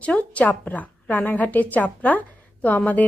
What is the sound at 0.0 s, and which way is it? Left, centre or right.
A woman's voice, left.